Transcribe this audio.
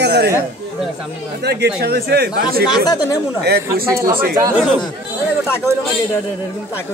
Gate সাজাইছে। খুশি খুশি। টাকা হইলো না, টাকা।